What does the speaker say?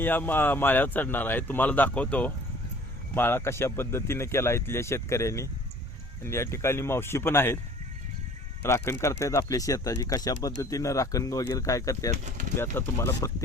या माळ्यावर चढणार आहे, तुम्हाला दाखवतो माळा कशा पद्धतीने केला इथल्या शेतकऱ्यांनी. आणि या ठिकाणी मावशी पण आहेत, राखण करतायत आपल्या शेताची. कशा पद्धतीनं राखण वगैरे काय करतात ते आता तुम्हाला प्रत्येक.